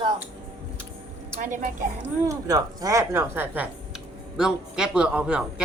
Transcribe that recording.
มาเดี๋ยวแม่แกะ พี่น้อง แซ่บ พี่น้อง แซ่บ แซ่บ บ่ต้องแกะเปลือกออกพี่น้อง